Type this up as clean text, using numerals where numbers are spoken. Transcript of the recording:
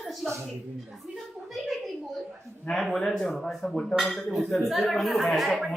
कशी बघते. अस्मिता, तू तरी काहीतरी बोल. नाही, बोलायला देऊ नका. असं बोलता बोलता ते उचल.